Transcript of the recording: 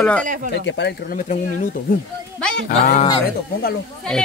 El que para el cronómetro en un minuto. Vaya. Ah. Póngalo.